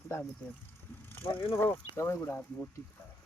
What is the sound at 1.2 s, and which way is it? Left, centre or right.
Speech, left.